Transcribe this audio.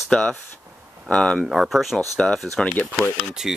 Stuff, our personal stuff, is going to get put into